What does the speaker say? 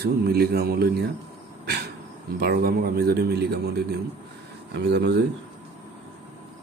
মিলিগ্ৰামলৈ নিয়া। 12 গ্ৰামক আমি যদি মিলিগ্ৰামলৈ নিওঁ, আমি জানো যে।